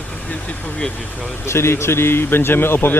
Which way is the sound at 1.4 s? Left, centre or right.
Left.